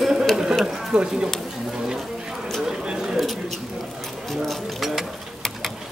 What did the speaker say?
跟你的个性就不符合。对啊。